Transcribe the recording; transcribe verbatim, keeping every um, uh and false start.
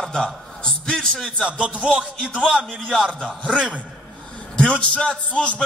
Збільшується до двох і двох мільярда гривень. Бюджет служби